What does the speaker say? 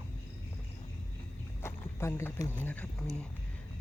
รูปปั้นก็จะเป็นอย่างนี้นะครับ มี